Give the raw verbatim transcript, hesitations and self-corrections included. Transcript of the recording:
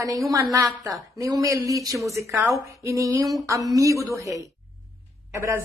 Nenhuma nata, nenhuma elite musical e nenhum amigo do rei. É Brasil.